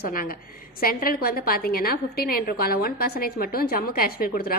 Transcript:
சொன்னாங்க. சென்ட்ரலுக்கு வந்து பார்த்தீங்கன்னா 59 இருக்கும். அதில் 1% மட்டும் ஜம்மு காஷ்மீர் கொடுத்துருவாங்க.